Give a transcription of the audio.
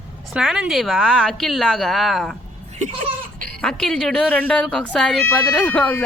స్నానం చేయవా అఖిల్ లాగా? అఖిల్ చూడు, 2 రోజులకు ఒకసారి, 10 రోజులకు ఒకసారి.